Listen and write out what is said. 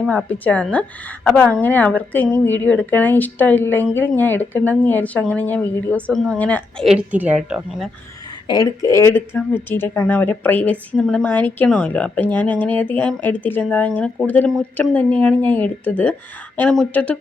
വാപ്പിച്ചാന്ന്. അപ്പോൾ അങ്ങനെ അവർക്ക് ഇനി വീഡിയോ എടുക്കണ ഇഷ്ടമില്ലെങ്കിൽ ഞാൻ എടുക്കണ്ടെന്ന് വിചാരിച്ചു. അങ്ങനെ ഞാൻ വീഡിയോസൊന്നും അങ്ങനെ എടുത്തില്ല കേട്ടോ. അങ്ങനെ എടുക്കാൻ പറ്റിയില്ല, കാരണം അവരെ പ്രൈവസി നമ്മൾ മാനിക്കണമല്ലോ. അപ്പം ഞാൻ അങ്ങനെ അധികം എടുത്തില്ല. എന്താ ഇങ്ങനെ കൂടുതൽ മുറ്റം തന്നെയാണ് ഞാൻ എടുത്തത്. അങ്ങനെ മുറ്റത്ത്.